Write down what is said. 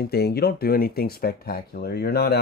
Thing. You don't do anything spectacular. You're not